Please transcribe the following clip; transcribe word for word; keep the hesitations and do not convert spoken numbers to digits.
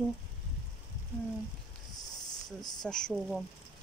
Сошел он.